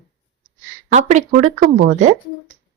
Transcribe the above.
அப்படி கொடுக்கும்போது.